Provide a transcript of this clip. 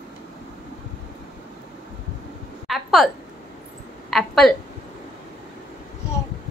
Apple, apple.